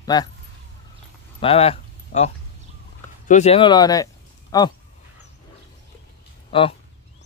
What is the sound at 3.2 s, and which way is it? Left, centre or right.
Speech, left.